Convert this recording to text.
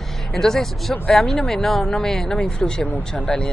Entonces, a mí no me influye mucho en realidad.